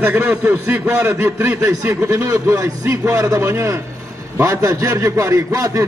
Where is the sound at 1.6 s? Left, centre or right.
Right.